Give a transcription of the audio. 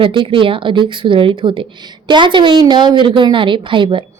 प्रतिक्रिया अधिक सुरळीत होते. त्याचवेळी न विरघळणारे फायबर.